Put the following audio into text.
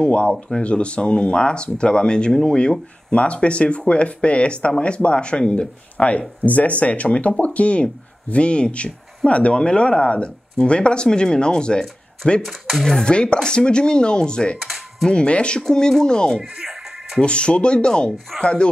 No alto, com a resolução no máximo, o travamento diminuiu, mas percebo que o FPS está mais baixo ainda. Aí, 17, aumentou um pouquinho, 20, mas deu uma melhorada. Não vem pra cima de mim não, Zé. Vem pra cima de mim não, Zé. Não mexe comigo não. Eu sou doidão. Cadê o